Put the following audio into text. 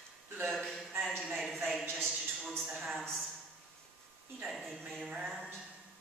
Look, Andy made a vague gesture towards the house. You don't need me around.